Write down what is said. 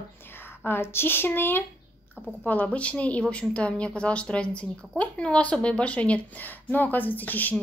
Чищенные, а покупала обычные, и, в общем-то, мне казалось, что разницы никакой, ну, особой большой нет, но, оказывается, чищенные.